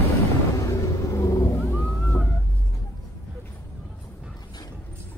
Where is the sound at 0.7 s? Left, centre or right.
Left.